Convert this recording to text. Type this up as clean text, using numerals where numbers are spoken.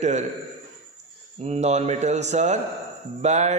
Non-metals are bad.